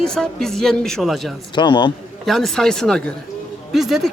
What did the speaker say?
Biz yenmiş olacağız. Tamam. Yani sayısına göre. Biz dedik.